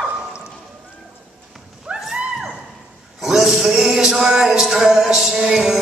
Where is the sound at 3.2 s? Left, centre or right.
Centre.